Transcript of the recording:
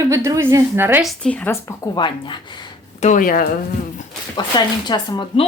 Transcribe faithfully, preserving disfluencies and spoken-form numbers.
Любі друзі, нарешті розпакування. То я е, останнім часом одну.